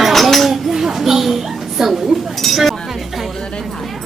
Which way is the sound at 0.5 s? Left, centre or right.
Centre.